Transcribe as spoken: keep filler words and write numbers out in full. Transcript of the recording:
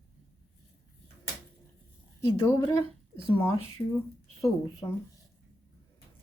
І добре змащую соусом.